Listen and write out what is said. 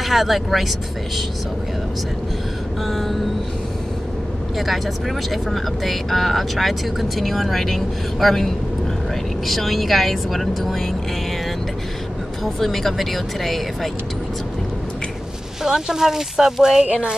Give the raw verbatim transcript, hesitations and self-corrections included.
I had like rice with fish, so yeah, that was it. Um, yeah guys, that's pretty much it for my update. Uh, I'll try to continue on writing, or I mean, not writing, showing you guys what I'm doing, and hopefully make a video today if I do eat something. For lunch, I'm having Subway, and I